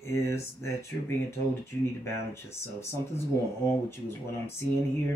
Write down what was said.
Is that you're being told that you need to balance yourself. Something's going on with you is what I'm seeing here.